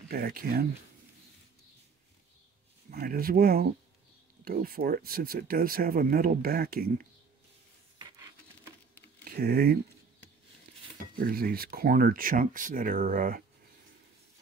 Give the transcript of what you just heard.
Back in. Might as well go for it since it does have a metal backing. Okay. There's these corner chunks that are